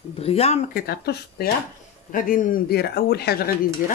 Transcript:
دغيا ما كيتعطلش في الطياب. غادي ندير أول حاجة غادي نديرها.